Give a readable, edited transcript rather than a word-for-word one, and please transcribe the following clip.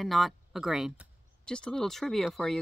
And not a grain. Just a little trivia for you.